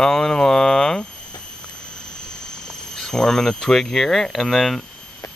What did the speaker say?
Crawling along, swarming the twig here, and then